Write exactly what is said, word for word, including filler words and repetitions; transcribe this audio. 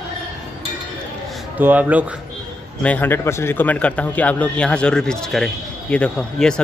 तो आप लोग, मैं hundred percent recommend करता हूँ कि आप लोग यहाँ ज़रूर विजिट करें। ये देखो ये सब।